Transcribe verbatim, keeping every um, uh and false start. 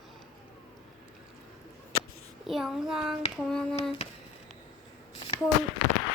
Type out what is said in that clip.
이 영상 보면은 본.